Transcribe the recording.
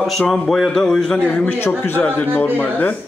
Şu an boyada, o yüzden evimiz çok güzeldir normalde.